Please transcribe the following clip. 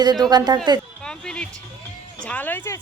দোকান থাকতে কমপ্লিট। ঝাল হয়েছে।